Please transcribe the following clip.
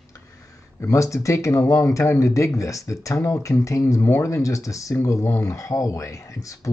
It must have taken a long time to dig this. The tunnel contains more than just a single long hallway.